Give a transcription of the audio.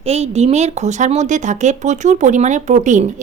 এই ডিমের খোসার মধ্যে থাকে প্রচুর পরিমাণে প্রোটিন।